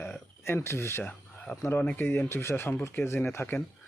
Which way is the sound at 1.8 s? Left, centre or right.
Left.